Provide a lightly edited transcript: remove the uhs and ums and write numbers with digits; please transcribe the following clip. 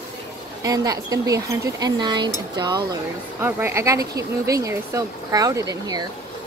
And that's going to be $109. All right, I got to keep moving. It is so crowded in here.